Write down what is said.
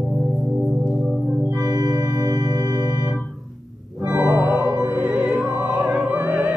While we are